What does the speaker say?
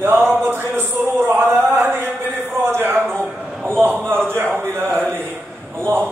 يا رب ادخل السرور على أهلهم بالإفراج عنهم. اللهم أرجعهم إلى أهلهم. اللهم.